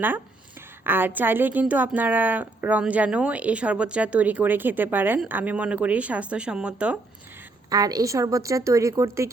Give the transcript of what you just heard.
না। আর চাইলে কিন্তু আপনারা রমজানও এই শরবতটা তৈরি করে খেতে পারেন, আমি মনে করি স্বাস্থ্যসম্মত। আর এই শরবতটা তৈরি করতে